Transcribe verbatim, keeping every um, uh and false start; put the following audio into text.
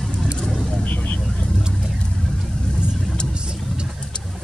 I'm so sorry.